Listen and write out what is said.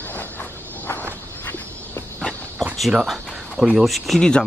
こちら、これヨシキリザメ。